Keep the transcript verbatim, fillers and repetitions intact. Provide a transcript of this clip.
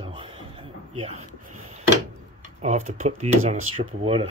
So yeah, I'll have to put these on a strip of wood.